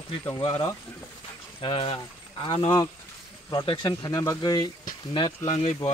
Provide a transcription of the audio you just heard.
Pukhri tongo aro. Ano protection khaina bagwi net langwi bo.